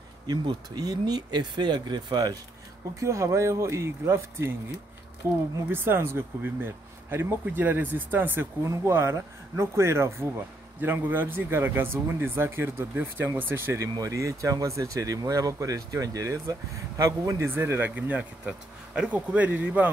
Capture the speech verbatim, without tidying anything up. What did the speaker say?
Imbuto. Iyi ni effet ya greffage, kuko iyo habayeho iyi grafting mu bisanzwe ku bimera harimo kugira resistance ku ndwara no kwera vuba. Ngira ngo biba byigaragaza ubundi za cœur de bœuf cyangwa se cherimolie cyangwa se cherimoya y'abakoresha Icyongereza, ntabwo ubundi zereraga imyaka itatu, ariko kubera iri.